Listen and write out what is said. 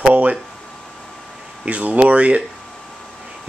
Poet. He's a laureate.